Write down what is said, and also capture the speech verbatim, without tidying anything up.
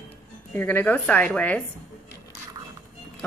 You're gonna go sideways.